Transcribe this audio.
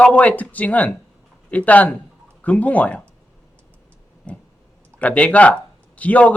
서버의 특징은 일단 금붕어예요. 그러니까 내가 기억을